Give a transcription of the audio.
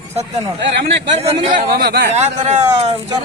ಸತ್ಯ ನೋಡಿ. ಯಾವ ತರ ವಿಚಾರ.